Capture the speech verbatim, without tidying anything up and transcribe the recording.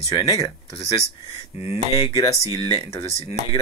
De negra. Entonces es negra silencio. Entonces negra.